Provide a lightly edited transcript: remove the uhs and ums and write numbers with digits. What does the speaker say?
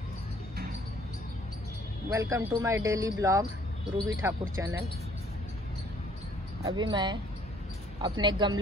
Welcome to my daily blog Ruby Thakur channel. अभी मैं अपने गमले।